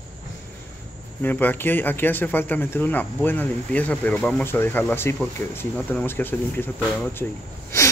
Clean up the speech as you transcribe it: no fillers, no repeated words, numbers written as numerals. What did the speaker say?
Miren, pues aquí hace falta meter una buena limpieza, pero vamos a dejarlo así porque si no tenemos que hacer limpieza toda la noche y